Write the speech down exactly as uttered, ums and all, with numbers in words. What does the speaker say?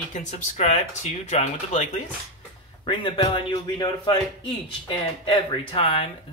You can subscribe to Drawing with the Blakeleys. Ring the bell and you will be notified each and every time.